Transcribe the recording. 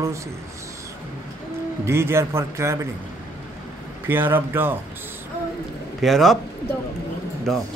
Desire for traveling, fear of dogs, fear of dogs.